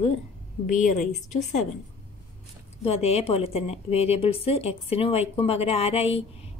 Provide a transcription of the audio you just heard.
B raise to 7. ഇതും അതേപോലെ തന്നെ വേരിയബിൾസ് എക്സിനും വൈക്കും പകരം ആരായി?